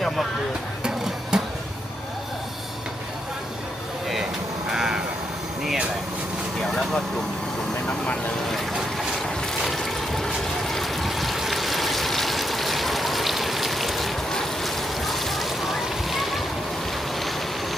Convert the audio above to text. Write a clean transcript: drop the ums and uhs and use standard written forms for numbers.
เอามาคืน นี่แหละเดี๋ยวแล้วก็จุ่มในน้ำมันเลย